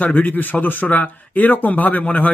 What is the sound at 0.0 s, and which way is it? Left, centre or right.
Speech, left.